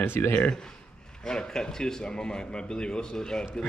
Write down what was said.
See the hair. I got a cut too, so I'm on my Billy Rosa.